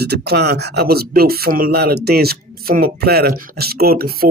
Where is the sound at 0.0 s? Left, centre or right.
Right.